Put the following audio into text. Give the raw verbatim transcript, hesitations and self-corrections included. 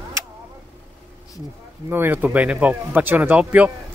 Non è venuto bene, boh, un bacione doppio.